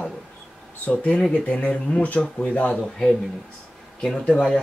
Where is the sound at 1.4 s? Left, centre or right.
Left.